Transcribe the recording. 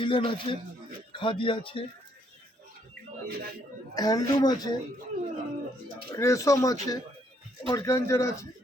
Linen আছে, খাদি আছে, handloom আছে, রেশম আছে, অর্গানজার আছে।